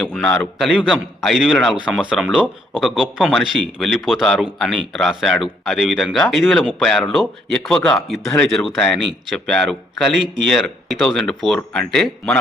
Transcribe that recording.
ఉన్నారు. కలియుగం 5004 సంవత్సరంలో ఒక గొప్ప మనిషి వెళ్ళిపోతారు అని రాశాడు. అదేవిధంగా 5036లో ఎక్కువగా యుద్ధాలే జరుగుతాయని చెప్పారు. కలి ఇయర్ 5004 అంటే మన